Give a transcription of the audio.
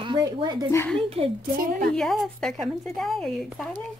Wait, what? They're coming today? Yes, they're coming today. Are you excited?